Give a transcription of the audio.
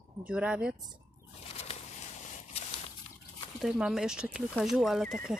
Dziurawiec. Tutaj mamy jeszcze kilka ziół, ale takie